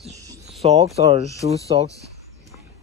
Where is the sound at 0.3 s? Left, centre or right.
Right.